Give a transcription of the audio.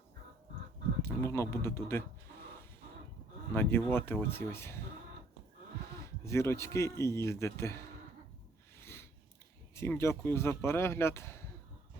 Можна буде туди надівати оці ось зірочки і їздити. Всім дякую за перегляд.